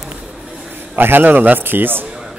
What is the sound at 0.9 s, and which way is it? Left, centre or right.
A man's voice, right.